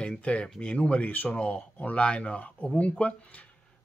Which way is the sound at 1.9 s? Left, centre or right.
Left.